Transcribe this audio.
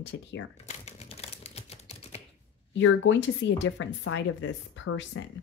Here. You're going to see a different side of this person.